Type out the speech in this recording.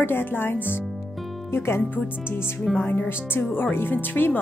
Deadlines. You can put these reminders 2 or even 3